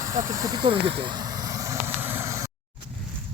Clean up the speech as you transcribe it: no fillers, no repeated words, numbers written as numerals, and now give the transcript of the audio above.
काटकसरी करून घेतो.